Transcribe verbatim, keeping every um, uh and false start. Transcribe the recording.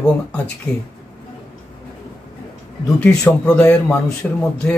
এবং আজকে দুটি সম্প্রদায়ের মানুষের মধ্যে।